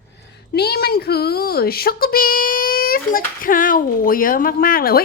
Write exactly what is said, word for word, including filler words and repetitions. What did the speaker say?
นี่มันคือช็อกโกบีฟนะคะโอ้โหเยอะมาก ๆ เลยเฮ้ย。